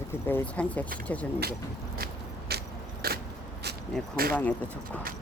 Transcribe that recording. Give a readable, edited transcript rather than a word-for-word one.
이렇게 매일 산책 시켜주는 게 건강에도 좋고.